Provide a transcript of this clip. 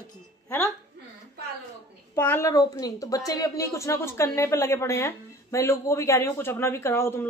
की, है ना, पार्लर ओपनिंग। तो बच्चे भी अपनी कुछ ना कुछ करने पे लगे पड़े हैं। मैं लोगों को भी कह रही हूँ कुछ अपना भी कराओ तुम।